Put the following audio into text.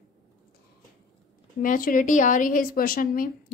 Maturity आ रही है इस पर्सन में।